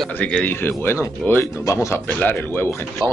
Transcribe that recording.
Así que dije, bueno, hoy nos vamos a pelar el huevo, gente. Vamos.